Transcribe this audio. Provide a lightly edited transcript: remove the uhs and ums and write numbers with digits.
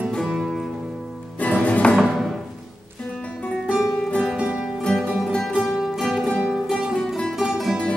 (no speech)